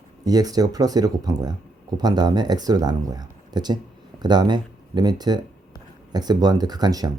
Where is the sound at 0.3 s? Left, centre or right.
Centre.